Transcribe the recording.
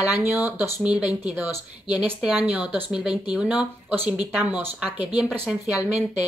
Al año 2022 y en este año 2021 os invitamos a que bien presencialmente.